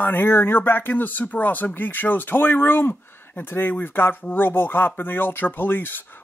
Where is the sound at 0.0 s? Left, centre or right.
Left.